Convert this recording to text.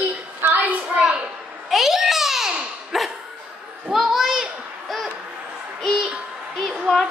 Ice cream. Aiden! What will you eat? Eat what?